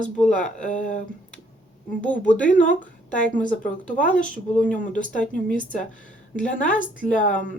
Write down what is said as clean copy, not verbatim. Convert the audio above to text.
Був будинок, так як ми запроектували, щоб було в ньому достатньо місця для нас, для